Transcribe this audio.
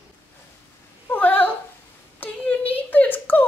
Well, do you need this